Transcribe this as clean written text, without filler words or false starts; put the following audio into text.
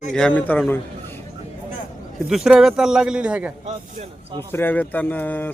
घ्या मित्रांनो, ही दुसऱ्या वेताला लागलेली आहे का? दुसऱ्या वेतानं.